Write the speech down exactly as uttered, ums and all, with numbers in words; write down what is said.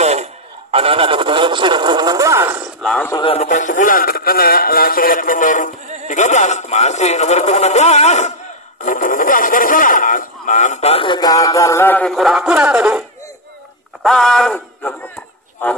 Anak-anak dari F C nomor enam belas langsung melakukan sebulan terkena langsung oleh nomor tiga belas, masih nomor enam belas, nomor enam belas dari sana nampaknya gagal lagi, kurang akurat tadi. Apaan?